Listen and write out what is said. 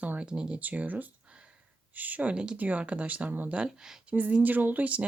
Sonrakine geçiyoruz. Şöyle gidiyor arkadaşlar model. Şimdi zincir olduğu için